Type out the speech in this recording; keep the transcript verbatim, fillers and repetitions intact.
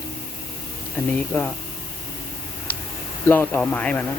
อันนี้ก็ ล่อต่อไม้มานะ